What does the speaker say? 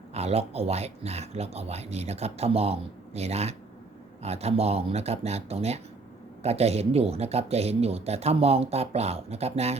ล็อกเอาไว้นะล็อกเอาไว้นี่นะครับ ถ้ามองนี่นะ ถ้ามองนะครับนะตรงเนี้ย ก็จะเห็นอยู่นะครับจะเห็นอยู่แต่ถ้ามองตาเปล่านะครับนะ